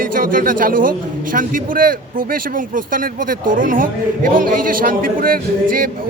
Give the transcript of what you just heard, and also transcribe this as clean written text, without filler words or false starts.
চলাচলটা চালু হোক, শান্তিপুরে প্রবেশ এবং প্রস্থানের পথে তোরণ হোক, এবং এই যে শান্তিপুরের যে